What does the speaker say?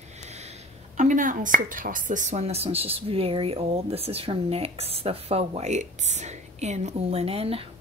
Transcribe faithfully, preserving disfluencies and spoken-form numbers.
I'm gonna also toss this one. This one's just very old. This is from N Y X, the Faux Whites in linen.